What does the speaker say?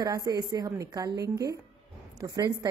तरह से इसे हम निकाल लेंगे। तो फ्रेंड्स,